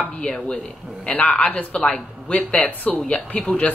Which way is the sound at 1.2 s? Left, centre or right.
Left.